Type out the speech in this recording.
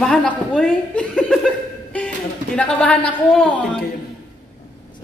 Kinakabahan ako, uy. Kinakabahan ako.